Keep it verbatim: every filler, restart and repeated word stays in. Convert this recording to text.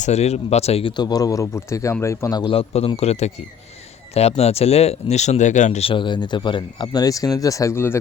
হ্যাচারির বাছাইকৃত বড় বড় বুট থেকে আমরা এই পোনাগুলো উৎপাদন করে থাকি। তাই আপনারা চাইলে নিঃসন্দেহে গ্যারান্টি সহকারে নিতে পারেন। আপনারা স্ক্রিনে যে সাইজগুলো।